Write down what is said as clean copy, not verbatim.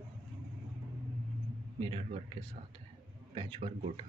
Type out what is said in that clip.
Mirror work के साथ है, पैच वर्क गोटा।